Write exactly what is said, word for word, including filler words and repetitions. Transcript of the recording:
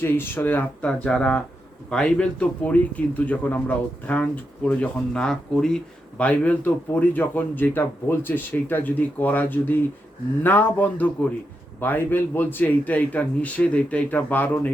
ঈশ্বরের আত্মা। যারা বাইবেল তো পড়ি, কিন্তু যখন আমরা অধ্যয়ন করে যখন না করি, বাইবেল তো পড়ি, যখন যেটা বলছে সেইটা যদি করা যদি না বন্ধ করি, বাইবেল বলছে এইটা এইটা নিষেধ, এইটা এইটা বারণ।